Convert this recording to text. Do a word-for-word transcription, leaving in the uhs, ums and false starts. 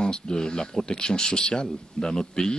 De la protection sociale dans notre pays.